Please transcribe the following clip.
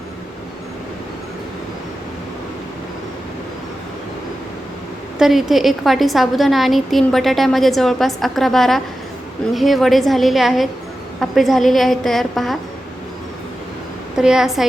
तर इथे एक वाटी साबुदाणा आणि 3 बटाट्यामध्ये जवळपास 11-12 हे वडे झालेले आहेत, आप्पे झालेले आहेत तयार पहा. तर या.